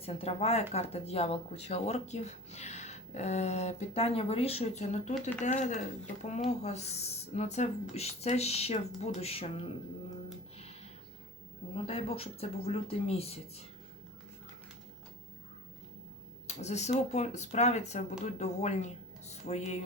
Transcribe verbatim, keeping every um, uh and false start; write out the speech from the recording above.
Центровая карта дьявол, куча орків. Е, Питання вирішується, але тут іде допомога з. Ну, це, в- це ще в будущем. М, Ну, дай Бог, щоб це був лютий місяць. З С У по- справиться, будуть довольні своєю.